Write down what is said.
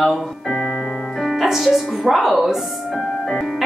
That's just gross.